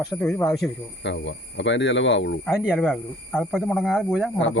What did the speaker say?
വർഷത്തിൽ ഒരു പ്രാവശ്യം വരുള്ളൂ. അപ്പോൾ അതിന്റെ ചിലവാവുള്ളൂ. അതിന്റെ ചിലവാകുള്ളൂ. അതിപ്പോൾ ഇത് മുടങ്ങാതെ പൂജ.